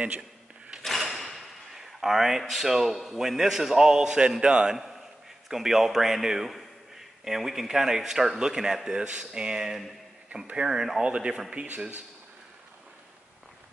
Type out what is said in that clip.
Engine. All right, so when this is all said and done, it's going to be all brand new, and we can kind of start looking at this and comparing all the different pieces.